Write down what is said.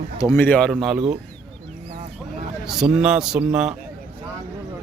964 00.